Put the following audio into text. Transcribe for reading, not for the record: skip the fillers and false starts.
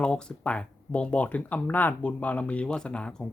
2568 บ่งบอกถึงอำนาจบุญบารมีวาสนาของ